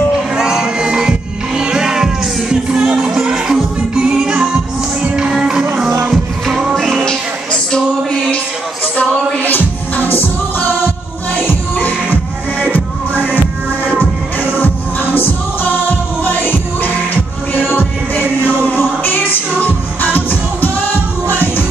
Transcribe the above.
Story, story, I'm so over you. I'm so over you. No more issue. I'm so over you.